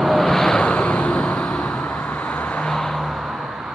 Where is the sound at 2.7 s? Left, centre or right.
Centre.